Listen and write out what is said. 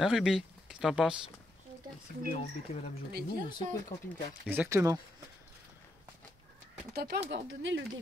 Hein, Ruby? Qu'est-ce que t'en penses? Si vous voulez embêter Madame Joquinot, vous secouez le camping-car. Exactement. On t'a pas encore donné le